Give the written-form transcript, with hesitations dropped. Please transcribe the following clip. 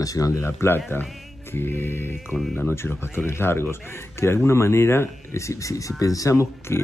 Nacional de La Plata, que con La Noche de los Bastones Largos, que de alguna manera, si pensamos que